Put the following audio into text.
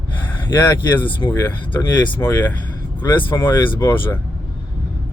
Ja jak Jezus mówię, to nie jest moje. Królestwo moje jest Boże.